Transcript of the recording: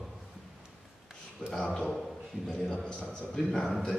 Superato in maniera abbastanza brillante.